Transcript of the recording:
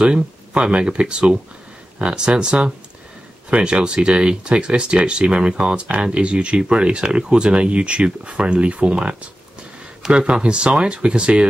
Zoom, 5 megapixel sensor, 3-inch LCD, takes SDHC memory cards and is YouTube ready, so it records in a YouTube friendly format. If we open up inside, we can see